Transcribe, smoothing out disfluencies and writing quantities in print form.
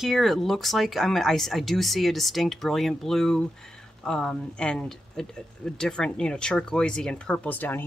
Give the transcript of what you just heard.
Here it looks like I do see a distinct brilliant blue and a different, you know, turquoisey and purples down